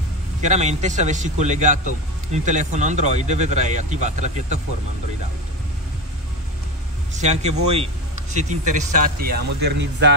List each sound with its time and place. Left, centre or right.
0.4 s speech: centre
7.2 s speech: centre